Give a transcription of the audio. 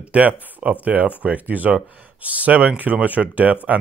Depth of the earthquake. These are 7 kilometer depth, and